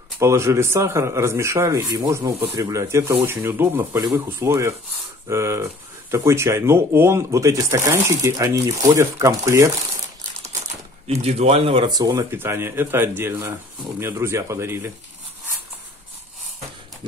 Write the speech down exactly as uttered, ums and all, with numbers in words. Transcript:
Положили сахар, размешали, и можно употреблять. Это очень удобно в полевых условиях, э, такой чай. Но он, вот эти стаканчики, они не входят в комплект индивидуального рациона питания. Это отдельно. Ну, мне друзья подарили.